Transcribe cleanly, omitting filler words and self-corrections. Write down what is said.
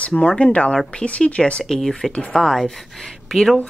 Morgundollar PCGS AU55. Beautiful